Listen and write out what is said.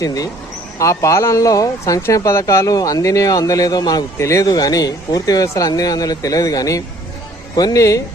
ఆ పాలనలో సంక్షేమ పథకాలు అందినాయో అందలేదో మనకు తెలియదు కానీ, పూర్తి వ్యవస్థలు అందినాయో అందలేదో తెలియదు కానీ, కొన్ని